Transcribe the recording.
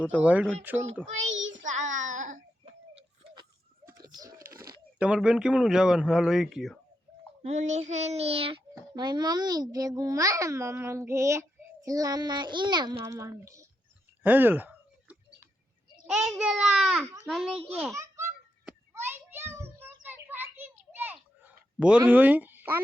તો વાયડો જ છો ને તો. પૈસા. તમારે બેન કેમનું જવાનું? હાલો, એ કયો. મને હે ને મારી મમ્મી ભેગું મારા મામા ઘરે, જલાના ઈના મામા ઘરે. હે જલા? એ જલા, મને કે. બોર જોઈ.